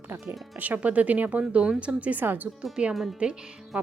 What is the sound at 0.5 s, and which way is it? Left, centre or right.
A woman's voice, right.